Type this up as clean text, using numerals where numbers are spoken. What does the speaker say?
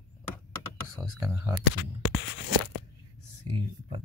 So it's kind of hard to see, but.